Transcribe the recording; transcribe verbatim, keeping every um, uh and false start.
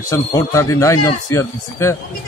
Section four thirty nine of সিআরপিসিতে।